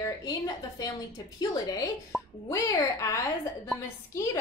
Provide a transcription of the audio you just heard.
They're in the family Tipulidae, whereas the mosquito